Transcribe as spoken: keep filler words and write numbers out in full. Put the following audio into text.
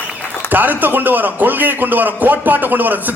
கருத்தை கொண்டு வரோம், கொள்கையை கொண்டு வரோம், கோட்பாட்டை கொண்டு வரோம்.